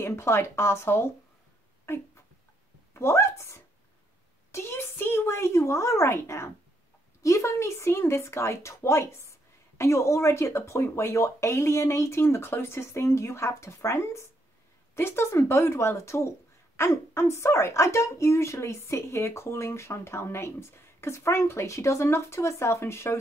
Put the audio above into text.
Implied asshole. Like, what? Do you see where you are right now? You've only seen this guy twice, and you're already at the point where you're alienating the closest thing you have to friends? This doesn't bode well at all. And I'm sorry, I don't usually sit here calling Chantal names, because frankly, she does enough to herself and shows